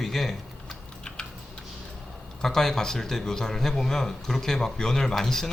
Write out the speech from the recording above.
이게 가까이 갔을 때 묘사를 해보면 그렇게 막 면을 많이 쓰는.